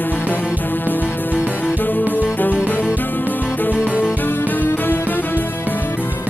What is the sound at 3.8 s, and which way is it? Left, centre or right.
Music, right.